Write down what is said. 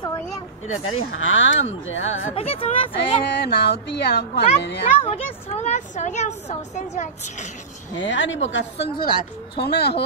手一样。伊就共你含者啊。我就从他手一样。哎，脑底啊，拢看然后我就从他手这样手伸出来。嘿，啊你无共伸出来，从那个。